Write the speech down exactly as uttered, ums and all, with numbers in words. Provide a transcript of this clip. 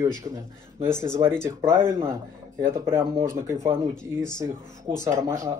Но если заварить их правильно, это прям можно кайфануть и с их вкуса, арома...